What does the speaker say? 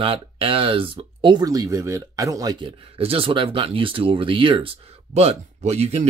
Not as overly vivid. I don't like it. It's just what I've gotten used to over the years. But what you can